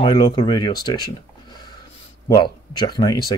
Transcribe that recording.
My local radio station. Well, Jack 96.